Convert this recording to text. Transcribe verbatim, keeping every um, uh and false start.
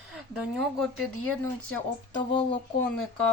До нього під'єднується оптоволоконний.